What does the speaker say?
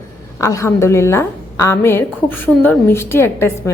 আলহামদুলিল্লাহ, আমের খুব সুন্দর মিষ্টি একটা স্মেল।